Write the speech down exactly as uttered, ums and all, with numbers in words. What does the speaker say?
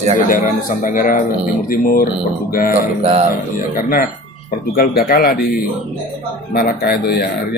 Untuk daerah Nusantara, Timur Timur, hmm. Portugal. Portugal. Uh, ya, karena Portugal udah kalah di Malaka itu ya. Akhirnya.